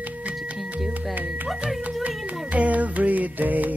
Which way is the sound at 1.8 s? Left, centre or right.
Right.